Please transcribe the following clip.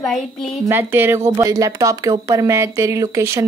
भाई प्लीज। मैं तेरे को लैपटॉप के ऊपर मैं तेरी लोकेशन।